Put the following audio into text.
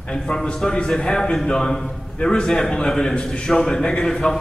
And from the studies that have been done, there is ample evidence to show that negative health